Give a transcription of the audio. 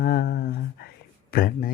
പ്രണയ.